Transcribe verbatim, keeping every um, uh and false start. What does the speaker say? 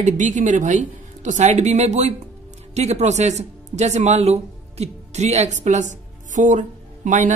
B की मेरे भाई, तो साइड बी में वही ठीक है प्रोसेस। जैसे मान लो कि three x plus four minus.